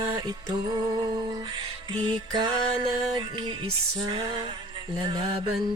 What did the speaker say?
Ito, di ka nag-iisa, lalaban.